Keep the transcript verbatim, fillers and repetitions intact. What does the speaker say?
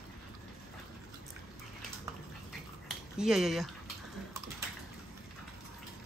いやいやいや。